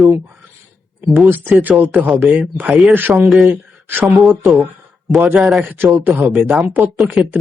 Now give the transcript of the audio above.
বুঝতে চলতে হবে। ভাইয়ের সঙ্গে সম্ভবত বজায় রাখে চলতে হবে। দাম্পত্য ক্ষেত্রে।